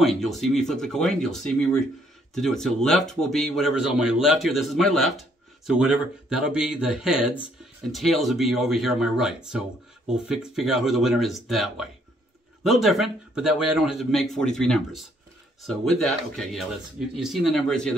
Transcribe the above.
You'll see me flip the coin. You'll see me to do it. So left will be whatever's on my left here. This is my left. So whatever, that'll be the heads, and tails will be over here on my right. So we'll figure out who the winner is that way. A little different, but that way I don't have to make 43 numbers. So with that, okay, yeah, you've seen the numbers here.